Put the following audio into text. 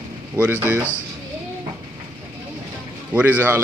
What is this? What is it, Holly?